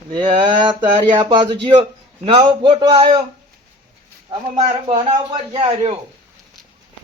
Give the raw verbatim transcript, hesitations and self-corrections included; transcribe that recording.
લે તારી આ પાછું જીઓ નવો ફોટો આવ્યો. આમાં મારે બનાવ પર ક્યાં રહ્યો?